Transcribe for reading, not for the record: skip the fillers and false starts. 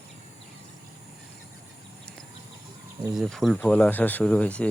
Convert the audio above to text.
এই যে ফুল ফল আসা শুরু হয়েছে।